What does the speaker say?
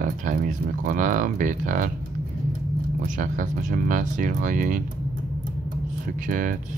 تمیز می‌کنم بهتر مشخص می‌شه مسیرهای این سوکت.